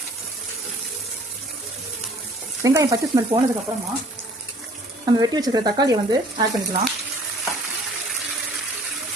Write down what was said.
வெங்காயம் பச்சை ஸ்மெல் போனதுக்கப்புறமா நம்ம வெட்டி வச்சிருக்கிற தக்காளியை வந்து ஆட் பண்ணிக்கலாம்.